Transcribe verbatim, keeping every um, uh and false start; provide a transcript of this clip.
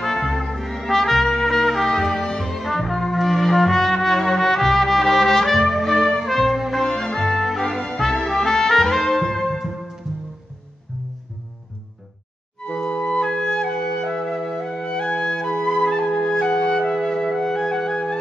(no speech)